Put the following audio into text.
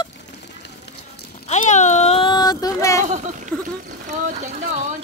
Ấy ơi, tôi mẹ.